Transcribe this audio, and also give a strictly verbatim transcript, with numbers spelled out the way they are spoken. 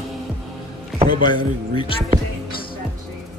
Probiotic rich pickles.